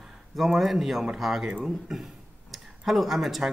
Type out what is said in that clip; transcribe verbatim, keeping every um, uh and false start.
ဒီကောင်မှလည်းအနီရောင်မထားခဲ့ဘူး။ Hello, I'm a child.